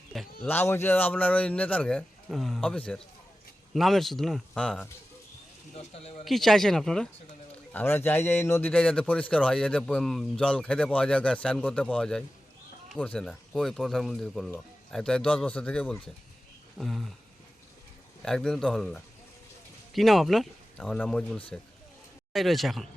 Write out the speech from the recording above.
লাভ হয়েছে আপনার ওই নেতারকে, অফিসের। নামের শুধু না? হ্যাঁ। কি চাইছেন আপনারা? আমরা চাই যে এই নদীটা যাতে পরিষ্কার হয়, যাতে জল খেতে পাওয়া যায়, স্নান করতে পাওয়া যায়। করছে না কই, প্রধানমন্ত্রী করলো, এই তো এই 10 বছর থেকে বলছে, একদিন তো হলো না। কি নাম আপনার? আমার নাম মজবুল শেখ। এই রয়েছে এখন।